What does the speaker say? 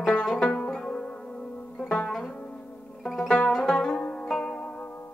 (no speech)